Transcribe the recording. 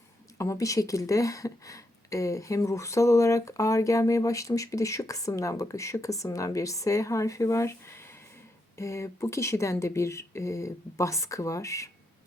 Ama bir şekilde hem ruhsal olarak ağır gelmeye başlamış. Bir de şu kısımdan bakın, şu kısımdan bir S harfi var. Bu kişiden de bir baskı var.